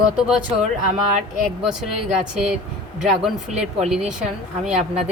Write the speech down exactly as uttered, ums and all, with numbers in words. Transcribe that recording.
গত বছর আমার এক বছরের গাছের ড্রাগন ফুলের পলিনেশন আমি আপনাদের।